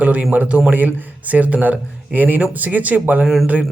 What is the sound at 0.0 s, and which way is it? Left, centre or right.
A man's voice, right.